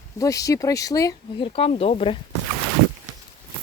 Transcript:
Дощі пройшли, огіркам добре.